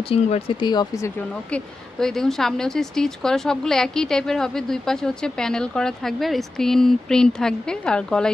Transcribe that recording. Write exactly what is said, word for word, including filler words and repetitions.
Coaching varsity অফিসের জন্য। ওকে, তো এই দেখুন সামনে হচ্ছে স্টিচ করা, সবগুলো একই টাইপের হবে, দুই পাশে হচ্ছে প্যানেল করা থাকবে আর স্ক্রিন প্রিন্ট থাকবে, আর গলায়।